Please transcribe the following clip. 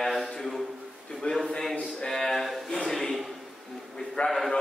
To build things easily with drag and drop.